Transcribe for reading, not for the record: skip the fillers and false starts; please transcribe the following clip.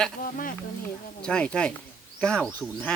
บ่มาตัวนี้ ใช่ใช่905